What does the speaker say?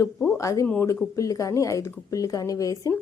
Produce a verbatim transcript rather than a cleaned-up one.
ఉప్పు అది మూడు గుప్పిళ్ళు కానీ ఐదు గుప్పిళ్ళు కానీ వేసి.